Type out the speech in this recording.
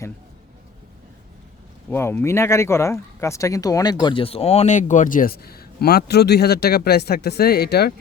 Wow, meenakari করা কাজটা কিন্তু অনেক গর্জিয়াস, অনেক গর্জিয়াস। মাত্র 2000 টাকা প্রাইস থাকতেছে এটার।